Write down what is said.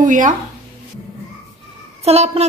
घेऊया. चला आपण.